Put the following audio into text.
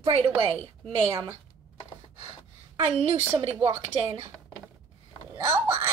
Right away, ma'am. I knew somebody walked in. No, I